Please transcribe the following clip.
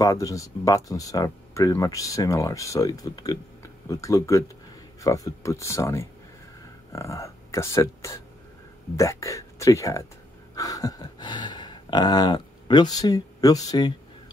Buttons are pretty much similar, so it would look good if I would put Sony cassette deck 3 head. We'll see, we'll see.